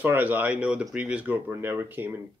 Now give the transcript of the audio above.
As far as I know, the previous GoPro never came in